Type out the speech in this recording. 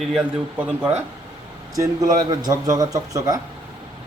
Material দিয়ে উৎপাদন করা। চেনগুলো একবার ঝকঝকা চকচকা।